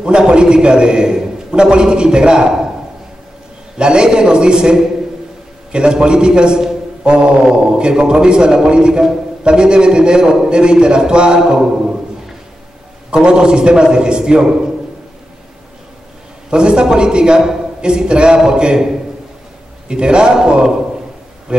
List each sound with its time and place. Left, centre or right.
0.0 s a man's voice: right
3.7 s a man's voice: right
13.1 s a man's voice: right
16.4 s a man's voice: right
19.9 s a man's voice: right
21.5 s music: right